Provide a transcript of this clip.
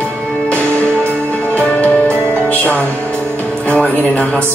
Sean, I want you to know how